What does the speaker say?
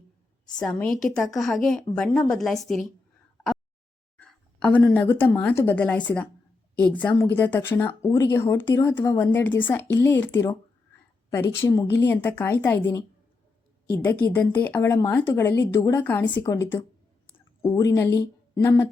ಸಮಯಕ್ಕೆ ತಕ್ಕ ಹಾಗೆ ಬಣ್ಣ ಬದಲಾಯಿಸ್ತೀರಿ. ಅವನು ನಗುತ್ತಾ ಮಾತು ಬದಲಾಯಿಸಿದ. ಎಕ್ಸಾಮ್ ಮುಗಿದ ತಕ್ಷಣ ಊರಿಗೆ ಹೊರಡ್ತೀರೋ ಅಥವಾ ಒಂದೆರಡು ದಿವಸ ಇಲ್ಲೇ ಇರ್ತೀರೋ? ಪರೀಕ್ಷೆ ಮುಗಿಲಿ ಅಂತ ಕಾಯ್ತಾ ಇದ್ದೀನಿ. ಇದ್ದಕ್ಕಿದ್ದಂತೆ ಅವಳ ಮಾತುಗಳಲ್ಲಿ ದುಗುಡ ಕಾಣಿಸಿಕೊಂಡಿತು. ಊರಿನಲ್ಲಿ ನಮ್ಮ.